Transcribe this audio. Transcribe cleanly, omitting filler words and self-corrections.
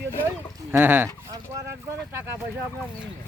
হ্যাঁ হ্যাঁ। আর পরে টাকা পয়সা আপনার নিয়ে।